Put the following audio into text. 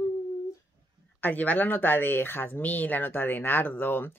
Al llevar la nota de jazmín, la nota de nardo,